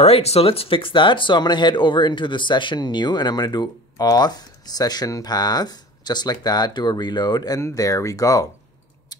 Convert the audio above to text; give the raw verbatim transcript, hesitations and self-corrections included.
All right, so let's fix that. So I'm gonna head over into the session new and I'm gonna do auth session path, just like that, do a reload, and there we go.